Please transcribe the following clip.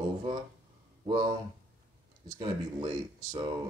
Well, it's gonna be late, so.